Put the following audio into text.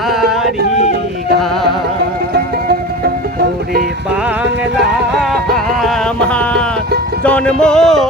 গান। ওরে বাংলা আমার জন্ম।